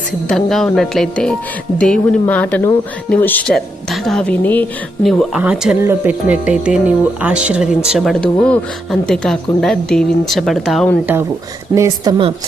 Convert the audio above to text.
సిద్ధంగా ఉన్నట్లయితే, దేవుని మాటను నువ్వు శ్రద్ధగా విని నువ్వు ఆచరణలో పెట్టినట్టయితే నీవు ఆశీర్వదించబడదువు. అంతేకాకుండా దీవించబడతా ఉంటావు. నేస్తమా.